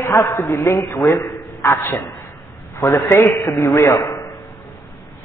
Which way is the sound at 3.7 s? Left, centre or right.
Left.